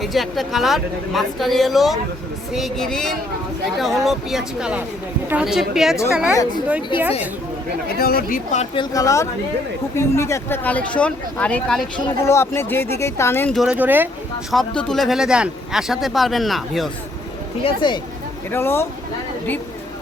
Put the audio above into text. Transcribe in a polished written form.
এই যে একটা colour mustard yellow, sea green, এটা হলো পেঁয়াজ কালার। এটা হচ্ছে পেঁয়াজ কালার, দই পেঁয়াজ। এটা হলো deep purple colour, খুব ইউনিক একটা কালেকশন। আর এই কালেকশনগুলো আপনি যেদিকেই টানেন, জোরে জোরে শব্দ তুলে ফেলে দেন, একসাথে পারবেন না ভিউয়ার্স, ঠিক আছে? এটা হলো ডিপ।